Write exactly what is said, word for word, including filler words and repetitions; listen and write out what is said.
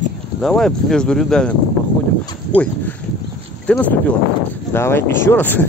Давай между рядами походим. Ой, ты наступила? Давай еще раз.